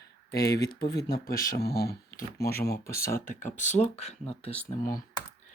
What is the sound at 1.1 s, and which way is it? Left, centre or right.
Speech, left.